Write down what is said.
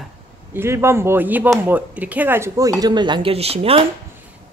1번 뭐 2번 뭐 이렇게 해가지고 이름을 남겨주시면.